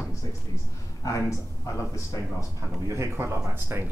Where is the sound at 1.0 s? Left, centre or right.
Left.